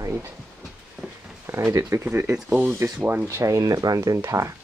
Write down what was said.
Hide it because it's all just one chain that runs